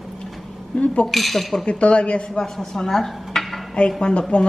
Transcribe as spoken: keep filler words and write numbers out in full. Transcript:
Un poquito, porque todavía se va a sazonar ahí cuando ponga.